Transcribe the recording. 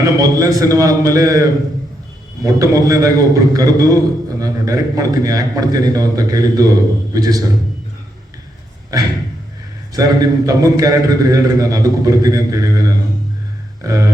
ನನ್ನ ಮೊದಲನೇ ಸಿನಿಮಾ ಆದ್ಮೇಲೆ ಮೊಟ್ಟ ಮೊದಲನೇದಾಗಿ ಒಬ್ರು ಕರೆದು ನಾನು ಡೈರೆಕ್ಟ್ ಮಾಡ್ತೀನಿ, ಆ್ಯಕ್ಟ್ ಮಾಡ್ತೀನಿ ನೀನು ಅಂತ ಕೇಳಿದ್ದು ವಿಜಯ್ ಸರ್. ಸರ್, ನಿಮ್ಮ ತಮ್ಮನ ಕ್ಯಾರೆಕ್ಟರ್ ಇದ್ರೆ ಹೇಳ್ರಿ, ನಾನು ಅದಕ್ಕೂ ಬರ್ತೀನಿ ಅಂತ ಹೇಳಿದೆ ನಾನು.